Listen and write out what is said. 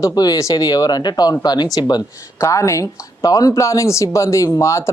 తుప్పు వేసేది ఎవరంటే టౌన్ ప్లానింగ్ సిబ్బంది. కానీ టౌన్ ప్లానింగ్ సిబ్బంది మాత్రం.